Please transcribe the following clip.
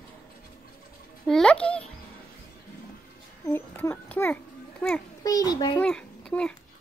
Lucky! Come on, come here, come here. Pretty bird. Come here, come here.